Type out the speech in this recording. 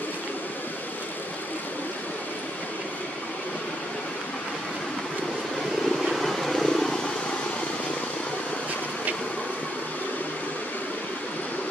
(no speech)